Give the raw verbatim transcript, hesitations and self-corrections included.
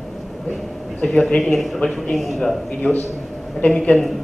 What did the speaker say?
Okay? So if you are creating any troubleshooting uh, videos, that time you can.